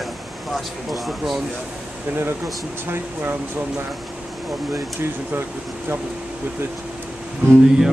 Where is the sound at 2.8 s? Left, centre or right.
Right.